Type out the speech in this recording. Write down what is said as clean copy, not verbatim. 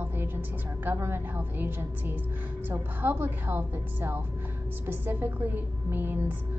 Agencies, our government health agencies. So public health itself specifically means